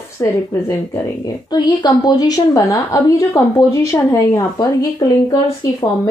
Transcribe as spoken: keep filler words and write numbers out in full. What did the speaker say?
से रिप्रेजेंट करेंगे। तो ये कंपोजिशन बना। अब ये जो कंपोजिशन है यहाँ पर ये क्लिंकर्स की फॉर्म में।